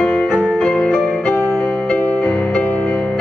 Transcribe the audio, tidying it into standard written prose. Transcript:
(no speech)